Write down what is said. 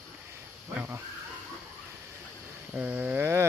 เอา